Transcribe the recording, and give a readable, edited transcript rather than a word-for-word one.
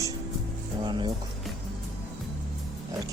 Ne var ne yok.